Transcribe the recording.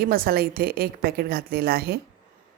मसाला इथे एक पॅकेट घातलेला आहे.